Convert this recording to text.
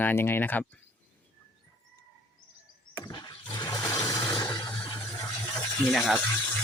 งานยังไงนะครับ นี่นะครับ